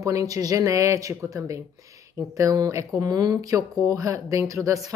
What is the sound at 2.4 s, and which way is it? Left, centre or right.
Speech, right.